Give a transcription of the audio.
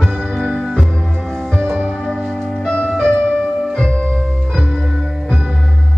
(no speech)